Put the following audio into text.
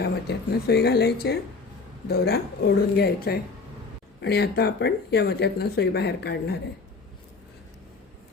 या मोत्यातनं सुई घालायची आहे, दोरा ओढून घ्यायचा आहे आणि आता आपण या मोत्यातनं सुई बाहेर काढणार आहे.